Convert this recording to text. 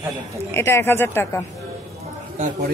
এটা 1000 টাকা। তারপরে।